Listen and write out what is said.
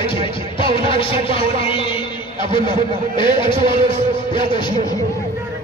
Ba wani action, ba wani abun nan. A cewa ya ƙoshi.